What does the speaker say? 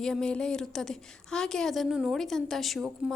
ಮೇಲೆ ಇರುತ್ತದೆ. ಹಾಗೆ ಅದನ್ನು ನೋಡಿದಂಥ ಶಿವಕುಮಾರ್.